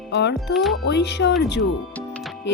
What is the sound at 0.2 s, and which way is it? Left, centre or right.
Speech, left.